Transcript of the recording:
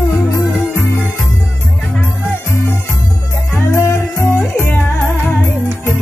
Alermu yang.